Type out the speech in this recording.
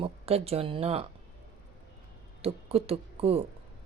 మొక్కజొన్న, తుక్కు తుక్కు.